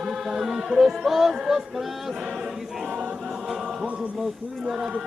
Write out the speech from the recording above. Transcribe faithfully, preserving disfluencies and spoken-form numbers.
Вітаємо, Христос воскрес! Боже благословення, ради.